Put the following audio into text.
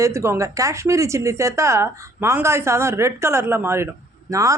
சேர்த்துக்கோங்க. காஷ்மீரி சில்லி சேர்த்தா மாங்காய் சாதம் ரெட் கலரில் மாறிடும்.